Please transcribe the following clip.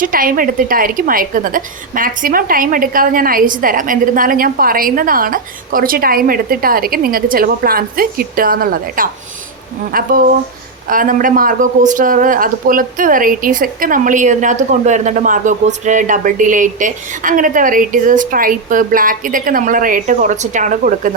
Time എടുത്തിട്ടായിരിക്കും അയക്കുന്നത്. Maximum time എടുക്കാതെ ഞാൻ അയച്ചു തരാം. എന്നിരുന്നാലും ഞാൻ പറയുന്നതാണ്, കുറച്ച് ടൈം എടുത്തിട്ടായിരിക്കും നിങ്ങൾക്ക് ചിലപ്പോൾ പ്ലാന്റ്സ് കിട്ടുക എന്നുള്ളത് കേട്ടോ. അപ്പോൾ നമ്മുടെ മാർഗോ കോസ്റ്റർ അതുപോലത്തെ വെറൈറ്റീസൊക്കെ നമ്മൾ ഈ ഇതിനകത്ത് കൊണ്ടുവരുന്നുണ്ട്. Margo coaster, double delight, അങ്ങനത്തെ varieties, stripe, black, ഇതൊക്കെ നമ്മൾ റേറ്റ് കുറച്ചിട്ടാണ് കൊടുക്കുന്നത്.